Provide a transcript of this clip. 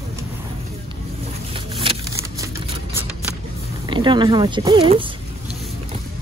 I don't know how much it is.